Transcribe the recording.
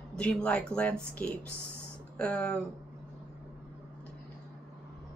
Dreamlike landscapes.